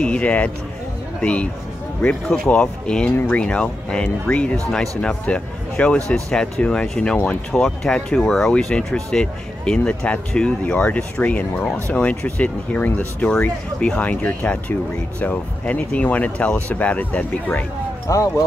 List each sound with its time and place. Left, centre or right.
0.0 s speech: centre
18.0 s speech: left